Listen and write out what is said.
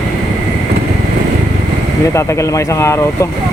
Hindi natatagal na mga isang araw to.